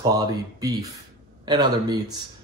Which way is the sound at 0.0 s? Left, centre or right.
Centre.